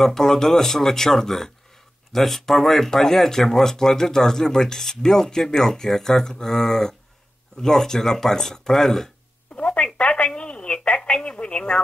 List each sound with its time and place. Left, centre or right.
0.0 s speech: centre
9.9 s telephone: left
11.1 s speech: left